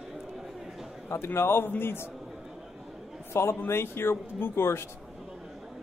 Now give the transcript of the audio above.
Gaat hij er nou af of niet? Vallend momentje hier op de Boekhorst.